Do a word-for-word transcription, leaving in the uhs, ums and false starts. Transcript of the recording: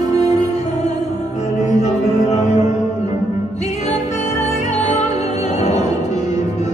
Líða fer að jólum. Líða fer að jólum. Hátíð.